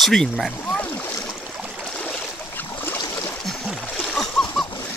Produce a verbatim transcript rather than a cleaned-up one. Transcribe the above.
Svin, mand.